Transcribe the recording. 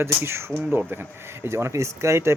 যে কি সুন্দর দেখেন, এই যে অনেক স্কাই টাইপ।